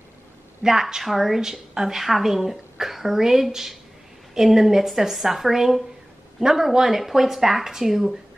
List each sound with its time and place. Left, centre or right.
0.6 s a woman's voice: centre